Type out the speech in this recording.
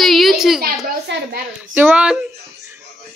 YouTube. That, bro. It's out of batteries. Duran.